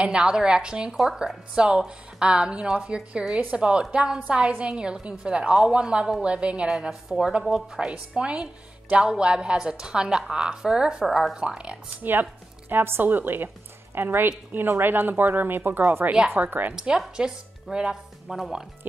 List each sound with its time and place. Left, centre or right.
0.0 s a woman's voice: centre
6.7 s a woman's voice: centre
12.0 s a woman's voice: right
16.7 s a woman's voice: centre